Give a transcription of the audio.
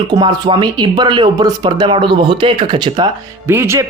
ಕುಮಾರಸ್ವಾಮಿ ಇಬ್ಬರಲ್ಲಿ ಒಬ್ಬರು ಸ್ಪರ್ಧೆ ಮಾಡೋದು ಬಹುತೇಕ ಖಚಿತ. ಬಿಜೆಪಿ.